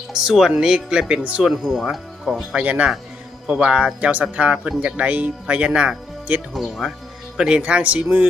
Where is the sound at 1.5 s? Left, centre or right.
Centre.